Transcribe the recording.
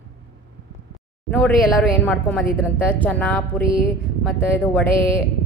ನೋಡ್ರಿ ಎಲ್ಲರೂ ಏನು ಮಾಡ್ಕೊಂಬಂದಿದ್ರಂತ, ಚನ್ನಾ ಪುರಿ ಮತ್ತು ಇದು ವಡೆ.